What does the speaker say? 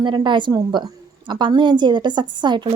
1-2 ആഴ്ച മുമ്പ്. അപ്പോൾ അന്ന് ഞാൻ ചെയ്തിട്ട് സക്സസ് ആയിട്ടുള്ള.